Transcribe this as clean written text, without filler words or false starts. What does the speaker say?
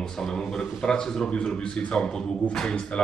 Samemu, bo rekuperację zrobił sobie całą podłogówkę, instalację.